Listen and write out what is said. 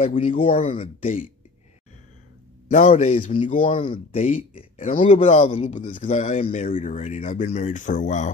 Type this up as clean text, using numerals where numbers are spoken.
Like when you go out on a date. Nowadays, when you go out on a date, and I'm a little bit out of the loop with this because I am married already, and I've been married for a while.